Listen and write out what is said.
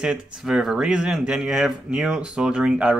It's very, very easy. And then you have new soldering iron.